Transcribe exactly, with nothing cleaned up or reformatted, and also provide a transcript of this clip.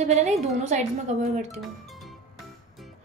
पहले ना ये दोनों साइड्स में कवर करती हूँ।